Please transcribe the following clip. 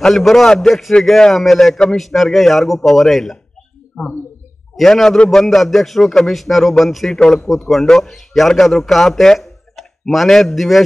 ಅಲ್ಲಿ ಬರೋ ಅಧ್ಯಕ್ಷರಿಗೆ ಆಮೇಲೆ ಕಮಿಷನರ್ಗೆ ಯಾರಿಗೂ ಪವರೇ ಇಲ್ಲ. ಏನಾದರೂ ಬಂದು ಅಧ್ಯಕ್ಷರು ಕಮಿಷನರು ಬಂದು ಸೀಟ್ ಒಳಗೆ ಕೂತ್ಕೊಂಡು ಯಾರಿಗಾದ್ರೂ ಖಾತೆ ಮನೆ.